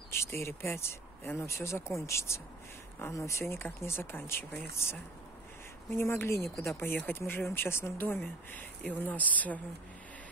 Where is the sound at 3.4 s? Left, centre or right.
Left.